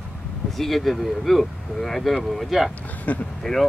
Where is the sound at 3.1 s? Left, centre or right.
Left.